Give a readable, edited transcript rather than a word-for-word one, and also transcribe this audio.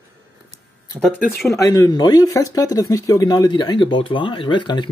Das ist schon eine neue Festplatte, das ist nicht die Originale, die da eingebaut war. Ich weiß gar nicht.